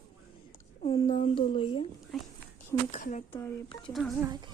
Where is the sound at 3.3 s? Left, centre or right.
Left.